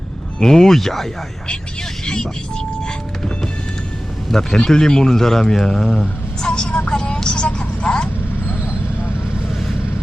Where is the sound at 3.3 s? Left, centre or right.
Left.